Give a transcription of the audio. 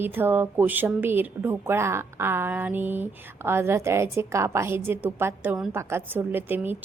इथं कोशिंबीर, ढोकळा आणि रताळ्याचे काप आहेत जे तुपात तळून पाकात सोडले ते मी.